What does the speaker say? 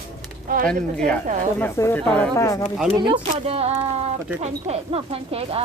Oh, the And yeah, potato. จะมาซื้อปาราต้าครับ We look for the Potato. Pancake, not pancake.